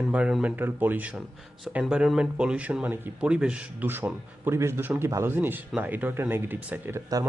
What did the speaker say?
Environmental pollution. So environment pollution মানে কি? পরিবেশ দূষণ। পরিবেশ দূষণ কি ভালো জিনিস? না, এটাও একটা নেগেটিভ সাইড। এটা তার।